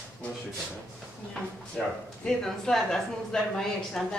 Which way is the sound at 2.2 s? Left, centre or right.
Centre.